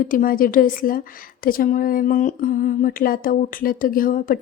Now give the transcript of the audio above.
होती माझ्या ड्रेसला, त्याच्यामुळे मग म्हटलं आता उठलं तर घ्यावा.